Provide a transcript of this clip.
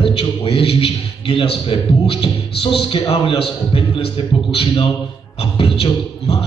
Prečo o Ježiš geľas pre púšť, soske avľas o beng les te pokušinel a prečo ma